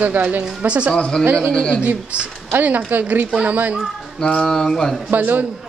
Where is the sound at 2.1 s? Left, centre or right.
Right.